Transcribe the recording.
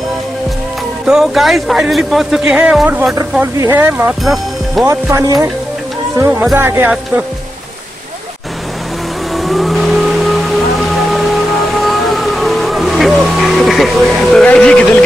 तो guys finally पहुंच चुके हैं और वाटरफॉल भी है, मतलब बहुत पानी है, तो मजा आ गया आज तो। तो गाइस ये किधर।